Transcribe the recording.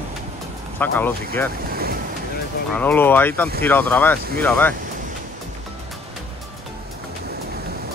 Sácalo si quieres. Manolo, ahí te han tirado otra vez. Mira, ve.